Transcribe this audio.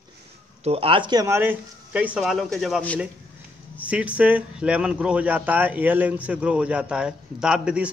तो आज के हमारे कई सवालों के जवाब मिले। सीड से लेमन ग्रो हो जाता है, एयर लेयरिंग से ग्रो हो जाता है, दाब विधि।